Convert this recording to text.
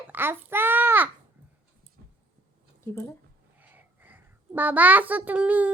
আসা। কি বলে? বাবা আসো তুমি।